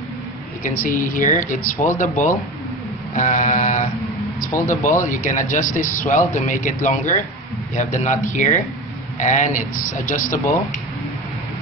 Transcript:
You can see here it's foldable. It's foldable. You can adjust this as well to make it longer. You have the nut here and it's adjustable.